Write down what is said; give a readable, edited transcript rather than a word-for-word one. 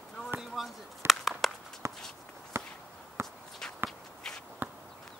Nobody wants it.